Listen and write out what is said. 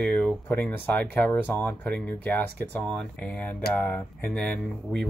To putting the side covers on, putting new gaskets on, and then we